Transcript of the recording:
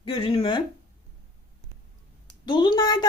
Görünümü. Dolunay'da.